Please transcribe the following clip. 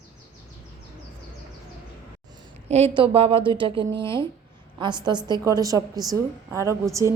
এই তো বাবা দুইটাকে নিয়ে আস্তে আস্তে করে সব কিছু আরও গুছিয়ে।